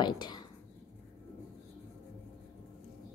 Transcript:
Point.